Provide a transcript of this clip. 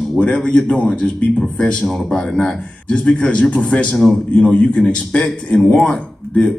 Whatever you're doing, just be professional about it. Now, just because you're professional, you know, you can expect and want that.